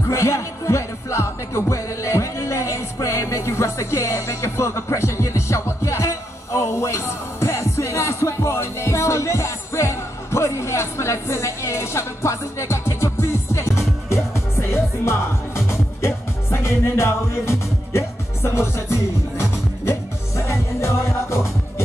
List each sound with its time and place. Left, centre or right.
0.1 s music: left